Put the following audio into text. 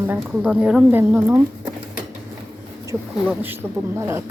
Ben kullanıyorum. Memnunum. Çok kullanışlı bunlar.